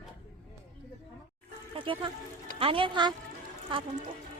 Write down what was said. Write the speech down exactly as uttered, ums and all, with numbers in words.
자, 타. 아니야, 다. 다 담고.